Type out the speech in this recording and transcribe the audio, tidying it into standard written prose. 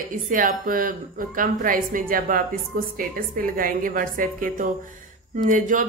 इसे आप कम प्राइस में जब आप इसको स्टेटस पे लगाएंगे व्हाट्सएप के, तो जो।